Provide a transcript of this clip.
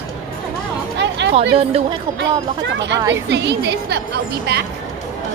ขอเดินดูให้ครบรอบแล้วค่อยกลับมา bye I've been saying this แบบ I'll be back.